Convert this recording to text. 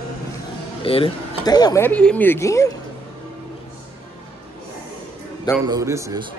Eddie. Damn, Eddie, you hit me again? Don't know who this is.